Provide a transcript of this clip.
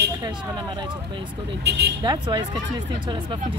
Creche banama-right ukuthi baye esikolweni. That's why esikhathini esiningi thola sibafundisa.